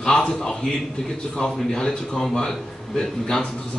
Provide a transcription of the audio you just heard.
Ratet auch jedem, Ticket zu kaufen, in die Halle zu kommen, weil wird ein ganz interessantes.